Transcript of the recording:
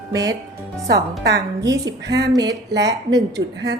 เม็ด 2 ตัง 25 เม็ด และ 1.5